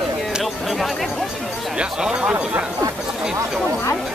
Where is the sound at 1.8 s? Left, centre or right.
Centre.